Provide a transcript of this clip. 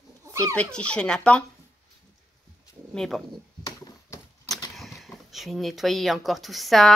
Ces petits chenapans. Mais bon. Je vais nettoyer encore tout ça.